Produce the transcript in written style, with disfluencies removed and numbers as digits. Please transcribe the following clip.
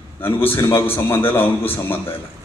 ನನಗೂ ಸಿನಿಮಾಗೂ ಸಂಬಂಧ ಇಲ್ಲ, ಅವನಿಗೂ ಸಂಬಂಧ ಇಲ್ಲ.